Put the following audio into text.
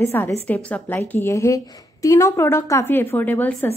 सारे steps apply किए हैं। तीनों प्रोडक्ट काफी अफोर्डेबल, सस्ते।